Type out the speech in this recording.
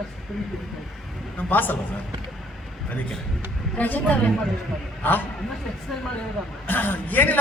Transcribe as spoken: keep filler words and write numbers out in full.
ನಮ್ಮ ಬಾಸ್ ಅಲ್ವಾ ಸರ್, ಅದಕ್ಕೆ. ರಜತ್ ಅವರೇ. ಆ? ಏನಿಲ್ಲ.